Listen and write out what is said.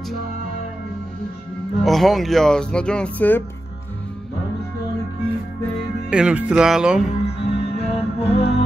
A hangja az nagyon szép. Illusztrálom.